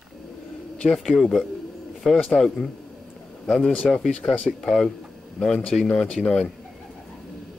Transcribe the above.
Jeff Gilbert, first Open, London South East Classic Poe, 1999.